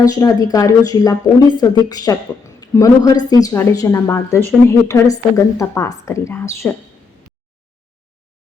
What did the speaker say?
બ્રાન્ચના અધિકારીઓ જિલ્લા પોલીસ અધિક્ષક મનોહરસિંહ જાડેજાના માર્ગદર્શન હેઠળ સઘન તપાસ કરી રહ્યા છે.